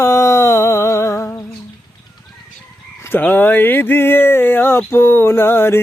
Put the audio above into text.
তাই দিয়ে আপনারে।